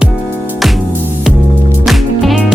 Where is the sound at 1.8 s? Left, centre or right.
Centre.